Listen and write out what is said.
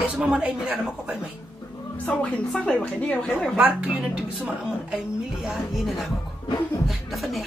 Su ma amoon ay milliards, dama ko koy may. Sa waxin sax lay waxee, ni ngay waxee lay waxee. Barke yonent bi, su ma amoon ay milliards, yéene naa ko ko, ndax dafa neex.